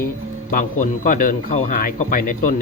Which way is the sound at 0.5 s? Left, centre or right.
Left.